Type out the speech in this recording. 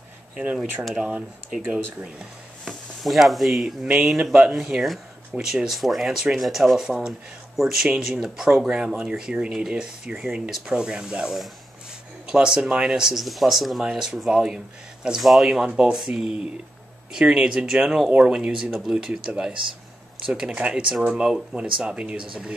And when we turn it on, it goes green. We have the main button here, which is for answering the telephone or changing the program on your hearing aid if your hearing aid is programmed that way. Plus and minus is the plus and the minus for volume. That's volume on both the hearing aids in general or when using the Bluetooth device. So it's a remote when it's not being used as a Bluetooth.